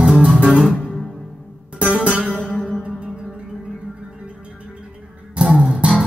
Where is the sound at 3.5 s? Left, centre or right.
Right.